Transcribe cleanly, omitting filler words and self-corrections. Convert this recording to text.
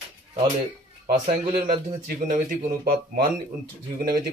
তাহলে পাঁচ আঙ্গুলের মাধ্যমে ত্রিকোণমিতিক অনুপাত মান, ত্রিকোণমিতিক।